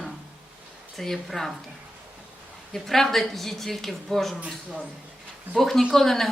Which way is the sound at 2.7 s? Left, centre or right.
Centre.